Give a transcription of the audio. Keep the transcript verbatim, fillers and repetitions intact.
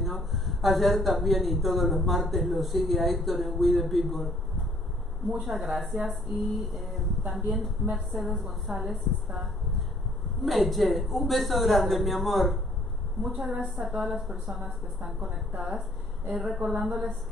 ¿No? Ayer también y todos los martes lo sigue a Héctor en We the People. Muchas gracias. Y eh, también Mercedes González está. Meche, un beso grande, mi amor. Muchas gracias a todas las personas que están conectadas. Eh, recordándoles.